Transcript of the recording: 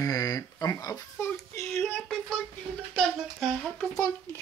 I'm fuck you, I fuck you, I fuck you.